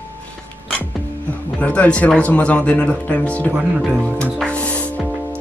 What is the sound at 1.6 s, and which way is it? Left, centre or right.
Speech, centre.